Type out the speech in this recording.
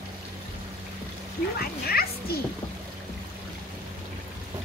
You are nasty.